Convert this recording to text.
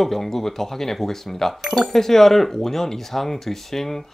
연구부터 확인해 보겠습니다. 프로페시아를 5년 이상 드신